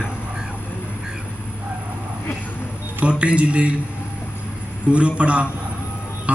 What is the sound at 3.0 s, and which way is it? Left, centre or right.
Speech, centre.